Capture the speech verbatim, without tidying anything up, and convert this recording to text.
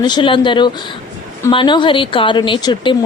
మనుషులందరూ మనోహరి కారుని చుట్టి.